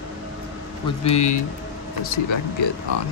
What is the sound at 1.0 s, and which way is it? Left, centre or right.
Speech, centre.